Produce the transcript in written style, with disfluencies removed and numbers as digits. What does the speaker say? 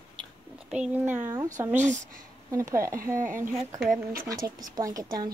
It's baby Mao. So I'm just going to put her in her crib. I'm just going to take this blanket down.